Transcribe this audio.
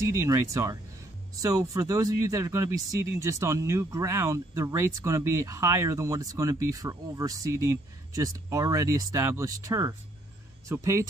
Seeding rates are. So for those of you that are going to be seeding just on new ground, the rate's going to be higher than what it's going to be for overseeding just already established turf. So pay